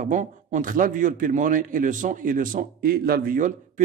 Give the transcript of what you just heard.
Entre l'alvéole pulmonaire et le sang et le sang et l'alvéole.